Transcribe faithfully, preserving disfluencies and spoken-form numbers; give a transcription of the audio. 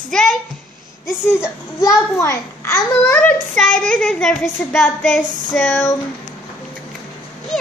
Today, this is vlog one. I'm a little excited and nervous about this, so yeah.